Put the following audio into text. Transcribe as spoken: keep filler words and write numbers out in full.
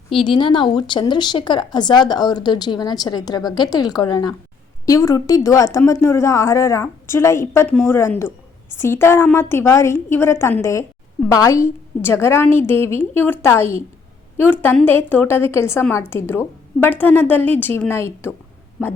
ಈ ದಿನ ನಾವು ಚಂದ್ರಶೇಖರ್ ಆಜಾದ್ ಅವ್ರದ್ದು ಜೀವನ ಚರಿತ್ರೆ ಬಗ್ಗೆ ತಿಳ್ಕೊಳ್ಳೋಣ. ಇವ್ರು ಹುಟ್ಟಿದ್ದು ಹತ್ತೊಂಬತ್ತು ನೂರದ ಆರರ ಜುಲೈ ಇಪ್ಪತ್ತ್ಮೂರರಂದು. ಸೀತಾರಾಮ ತಿವಾರಿ ಇವರ ತಂದೆ, ಬಾಯಿ ಜಗರಾಣಿ ದೇವಿ ಇವ್ರ ತಾಯಿ. ಇವ್ರ ತಂದೆ ತೋಟದ ಕೆಲಸ ಮಾಡ್ತಿದ್ರು. ಬಡತನದಲ್ಲಿ ಜೀವನ ಇತ್ತು.